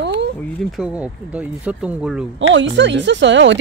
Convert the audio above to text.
이름표가 나 있었던 걸로. 있었어요. 어디?